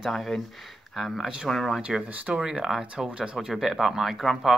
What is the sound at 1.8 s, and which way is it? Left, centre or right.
Speech, right.